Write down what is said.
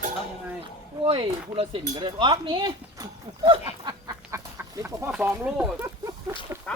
เอายังไง โอ้ยผู้ละสิ่งก็ได้ออกนี้ นี่ก็พอ2 โล